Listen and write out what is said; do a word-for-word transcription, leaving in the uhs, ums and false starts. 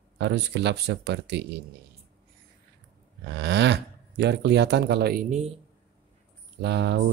Harus gelap seperti ini. Nah, biar kelihatan kalau ini laut.